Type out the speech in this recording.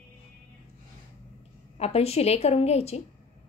आपण शिलाई करून घ्यायची.